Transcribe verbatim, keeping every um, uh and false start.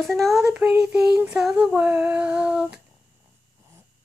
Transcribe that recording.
And all the pretty things of the world.